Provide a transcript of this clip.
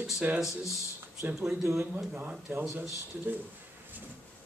Success is simply doing what God tells us to do.